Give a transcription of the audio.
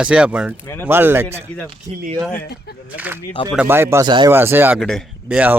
છે પણ વાર લાગશે. આપણે બાય પાસે આવ્યા છે આગળ બે.